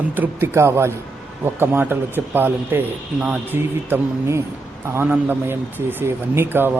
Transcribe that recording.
సంతృప్తి కావాలి. ఒక్క మాటలో చెప్పాలంటే నా జీవితాన్ని ఆనందమయం చేసేవన్నీ కావాలి.